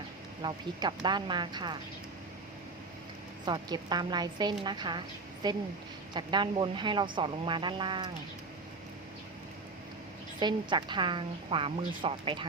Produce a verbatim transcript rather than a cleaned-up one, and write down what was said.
เราพลิกกลับด้านมาค่ะ สอดเก็บตามลายเส้นนะคะ เส้นจากด้านบนให้เราสอดลงมาด้านล่าง เส้นจากทางขวามือสอดไปทาง